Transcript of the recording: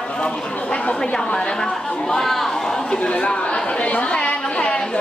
ให้เขาขยับมาได้ไหม น้องแพนน้องแพน